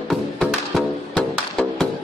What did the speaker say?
(no speech)